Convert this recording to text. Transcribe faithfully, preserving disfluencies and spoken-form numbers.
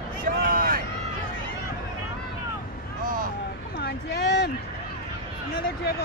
Shot! Oh, come on, Jim. Another dribble.